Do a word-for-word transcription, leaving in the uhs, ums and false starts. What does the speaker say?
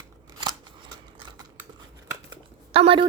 เรามาดู